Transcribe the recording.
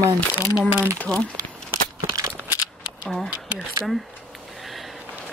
Momento, momento. O, jestem.